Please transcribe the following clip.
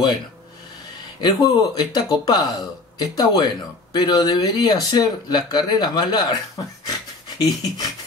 Bueno, el juego está copado, está bueno, pero debería ser las carreras más largas. Y